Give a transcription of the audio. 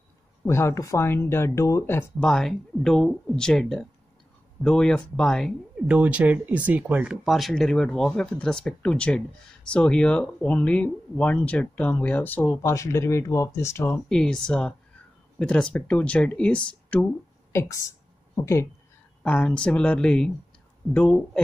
We have to find dou f by dou z. Dou f by dou z is equal to partial derivative of f with respect to z. So here only one z term we have, so partial derivative of this term is with respect to z is 2x. Okay, and similarly dou